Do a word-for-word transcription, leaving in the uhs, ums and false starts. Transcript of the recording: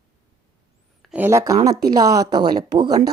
ഇല കാണത്തില്ലാത്ത പോലെ. പൂ കണ്ടോ?